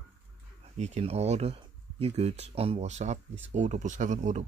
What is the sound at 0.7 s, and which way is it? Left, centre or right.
Speech, right.